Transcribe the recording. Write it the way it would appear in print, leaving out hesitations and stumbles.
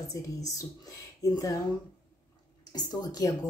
Fazer isso. Então, estou aqui agora.